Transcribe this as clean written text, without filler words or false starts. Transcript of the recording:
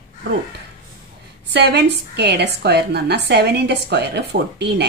Root 7 കെയുടെ square എന്ന് പറഞ്ഞാൽ 7-ന്റെ സ്ക്വയർ 49.